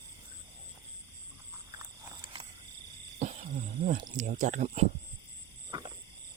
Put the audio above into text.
เหนียวจัดครับ